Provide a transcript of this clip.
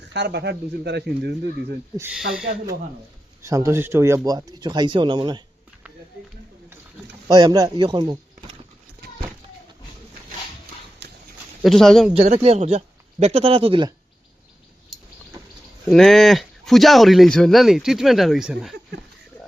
খার বাসার ঢুকছিল, তারা সিন্দুর সিন্দুর দিছেন। কালকে আসলে ওখানে। শান্তশিষ্ট হইয়া বোয়াত কিছু খাইছেও না মনে হয়। ওই আমরা ইয়ে করবো, একটু সাহায্য, জায়গাটা ক্লিয়ার কর যা। ব্যাগটা তারা তো দিলা নে, পূজা করি লইছ না নি, ট্রিটমেন্ট আর হইছে না।